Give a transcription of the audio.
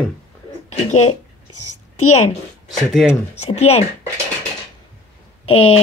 Quique Setién. Setién. Setién.